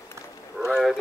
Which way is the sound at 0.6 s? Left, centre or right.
Centre.